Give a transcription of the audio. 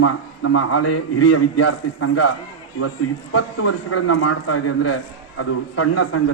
ನಮ್ಮ ಹಳೆ ಹಿರಿಯ ವಿದ್ಯಾರ್ಥಿ ಸಂಘ ಇವತ್ತು 20 ವರ್ಷಗಳನ್ನ ಮಾಡ್ತಾ ಇದೆ ಅಂದ್ರೆ ಅದು ಸಣ್ಣ ಸಂಘ.